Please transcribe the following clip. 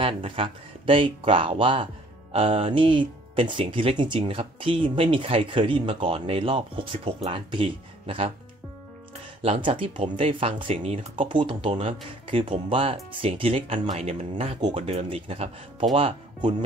นะครับได้กล่าวว่า นี่เป็นเสียงทีเล็กจริงๆนะครับที่ไม่มีใครเคยได้ยินมาก่อนในรอบ 66 ล้านปีนะครับ หลังจากที่ผมได้ฟังเสียงนี้นะครับก็พูดตรงๆนะครับคือผมว่าเสียงทีเล็กอันใหม่เนี่ยมันน่ากลัวกว่าเดิมอีกนะครับเพราะว่าคุณ